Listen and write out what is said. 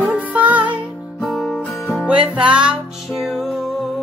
Fine without you.